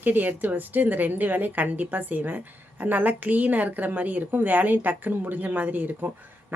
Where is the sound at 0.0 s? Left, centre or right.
Right.